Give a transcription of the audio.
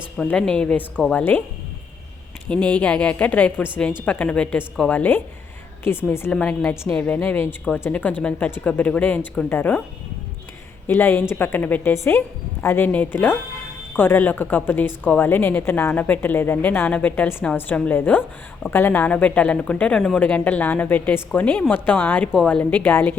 స్పూన్ల నెయ్యి వేసుకోవాలి. ఈ నెయ్యి కాగాక డ్రై ఫ్రూట్స్ వేయించి పక్కన పెట్టేసుకోవాలి. కిస్మిస్లు మనకు నచ్చిన ఏవైనా వేయించుకోవచ్చు అండి. కొంతమంది పచ్చి కొబ్బరి కూడా వేయించుకుంటారు. ఇలా వేయించి పక్కన పెట్టేసి అదే నేతిలో కొర్రలు ఒక కప్పు తీసుకోవాలి. నేనైతే నానబెట్టలేదండి, నానబెట్టాల్సిన అవసరం లేదు. ఒకవేళ నానబెట్టాలనుకుంటే 2-3 గంటలు నానబెట్టేసుకొని మొత్తం ఆరిపోవాలండి గాలికి.